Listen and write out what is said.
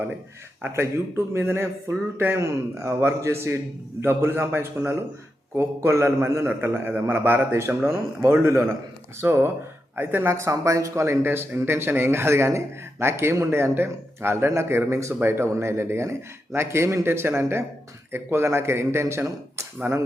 అట్లా యూట్యూబ్ మీదనే full time work చేసి డబ్బులు సంపాదించుకున్న వాళ్ళు కోకొల్లల మంది ఉన్నారు మన భారతదేశంలోను, వరల్డ్లోను. సో అయితే నాకు సంపాదించుకోవాలి ఇంటెన్షన్ ఏం కాదు, కానీ నాకేముండే అంటే ఆల్రెడీ నాకు ఎర్నింగ్స్ బయట ఉన్నాయి లేండి, కానీ నాకేం ఇంటెన్షన్ అంటే ఎక్కువగా నాకు ఇంటెన్షన్ మనం.